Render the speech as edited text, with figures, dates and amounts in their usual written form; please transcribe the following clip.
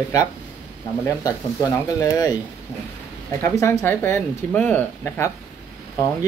ครับเรามาเริ่มตัดขนตัวน้องกันเลย นะครับพี่ช่างใช้เป็น trimmer นะครับ ของ